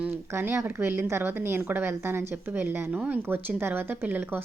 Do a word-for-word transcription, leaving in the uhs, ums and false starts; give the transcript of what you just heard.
కానీ అక్కడికి వెళ్ళిన తర్వాత నేను కూడా వెళ్తానని చెప్పి వెళ్ళాను. ఇంక వచ్చిన తర్వాత పిల్లల కోసం.